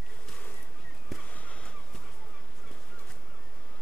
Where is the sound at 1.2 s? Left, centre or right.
Left.